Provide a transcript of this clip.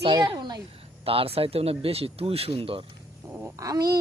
নাই। তার চাইতে মানে বেশি তুই সুন্দর। ও, আমি।